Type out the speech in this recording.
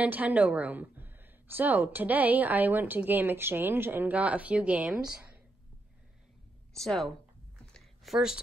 Nintendo room. So, today I went to GameXchange and got a few games. So, first